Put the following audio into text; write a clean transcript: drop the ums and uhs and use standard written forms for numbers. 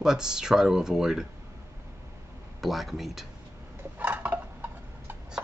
Let's try to avoid black meat.